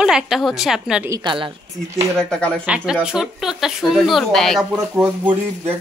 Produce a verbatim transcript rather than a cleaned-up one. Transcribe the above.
একটা হচ্ছে আপনার ই কালার। ঈদের একটা কালেকশন চলে আসে, ছোট্ট একটা সুন্দর ব্যাগ। আপুরা cross body bag.